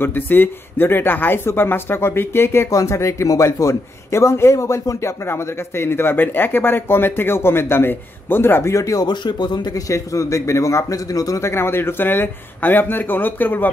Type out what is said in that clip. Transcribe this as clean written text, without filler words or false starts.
করতেছি, যেহেতু এটা high super master copy কে কে কনসার্টের একটি মোবাইল ফোন এবং এই মোবাইল ফোনটি আপনারা আমাদের কাছ থেকে নিতে পারবেন একেবারে কমের থেকেও কমের দামে। বন্ধুরা, ভিডিওটি অবশ্যই প্রথম থেকে শেষ পর্যন্ত দেখবেন এবং আপনি যদি নতুন হয়ে থাকেন আমাদের ইউটিউব চ্যানেলে, আমি আপনাদেরকে অনুরোধ করে বলবো।